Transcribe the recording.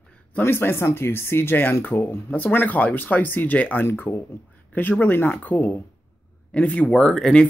So let me explain something to you. CJ Uncool. That's what we're going to call you. We're just call you CJ Uncool. Because you're really not cool. And if you were, and if